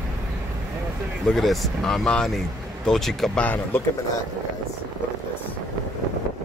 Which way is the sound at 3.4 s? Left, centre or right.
Left.